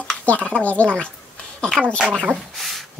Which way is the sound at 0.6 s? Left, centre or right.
Centre.